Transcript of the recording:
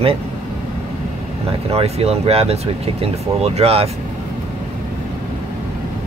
And I can already feel him grabbing, so we've kicked into four-wheel drive.